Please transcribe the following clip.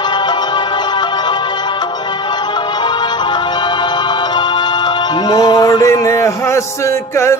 मोड़ ने हंस कर।